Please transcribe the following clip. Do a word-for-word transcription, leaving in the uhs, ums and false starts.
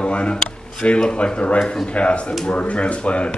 Carolina, they look like they're right from cast that were transplanted.